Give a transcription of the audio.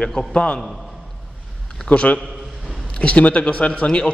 Jako Pan. Tylko że jeśli my tego serca nie